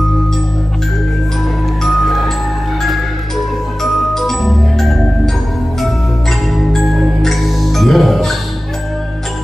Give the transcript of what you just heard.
Yes.